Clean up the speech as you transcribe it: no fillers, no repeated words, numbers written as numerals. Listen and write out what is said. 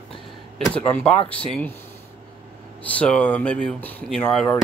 It's an unboxing, so maybe, you know, I've already